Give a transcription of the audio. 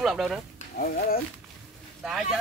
Lột được nữa. Ừ, đó.